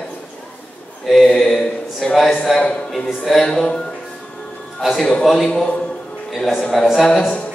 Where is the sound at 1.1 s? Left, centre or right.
Centre.